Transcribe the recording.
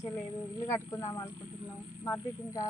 లేదు, ఇల్లు కట్టుకుందాం అనుకుంటున్నాం. మరిదికి ఇంకా.